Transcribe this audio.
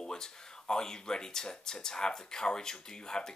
Are you ready to have the courage, or do you have the